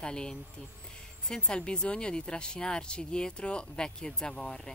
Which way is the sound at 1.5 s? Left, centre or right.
Centre.